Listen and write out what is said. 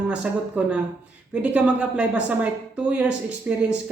Nasagot ko na pwede ka mag-apply basta may 2 years experience.